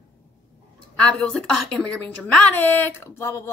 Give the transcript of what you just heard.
Abigail was like, oh, Amber, you're being dramatic, blah, blah, blah.